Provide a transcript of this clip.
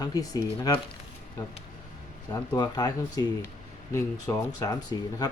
รั้งที่ 4 นะครับครับ 3 ตัวท้ายครั้ง 4 1 2 3 4 นะครับ